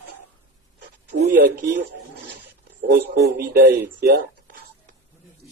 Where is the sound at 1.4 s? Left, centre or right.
Right.